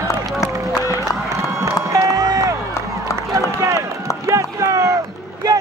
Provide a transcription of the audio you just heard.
Yes, sir! Yes,